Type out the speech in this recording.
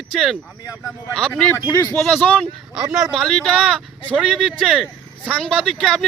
দিচ্ছেন। আপনি পুলিশ প্রশাসন আপনার বালিটা সরিয়ে দিচ্ছে, সাংবাদিককে আপনি।